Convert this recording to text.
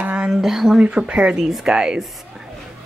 And let me prepare these guys.